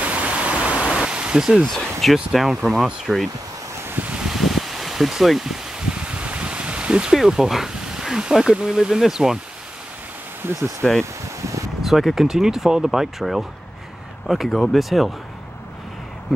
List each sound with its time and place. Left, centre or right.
0.0 s pink noise: right
1.7 s speech: centre
2.3 s speech: centre
4.2 s a sound: centre
5.9 s a sound: right
7.2 s speech: centre
10.4 s speech: right
10.8 s speech: centre
11.4 s a sound: right
11.8 s speech: centre
16.3 s speech: centre